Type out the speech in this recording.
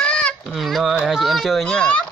Ừ, rồi hai chị em chơi nhá.